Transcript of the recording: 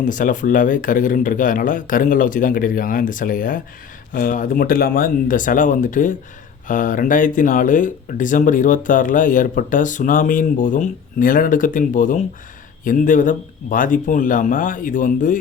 இந்த சிலை ஃபுல்லாகவே கருகருன்னு இருக்குது. அதனால் கருங்கல்லை வச்சு தான் கட்டியிருக்காங்க இந்த சிலையை. அது மட்டும் இல்லாமல் இந்த சிலை வந்துட்டு 2004 டிசம்பர் 26 ஏற்பட்ட சுனாமியின் போதும் நிலநடுக்கத்தின் போதும் எந்தவித பாதிப்பும் இல்லாமல் இது வந்து.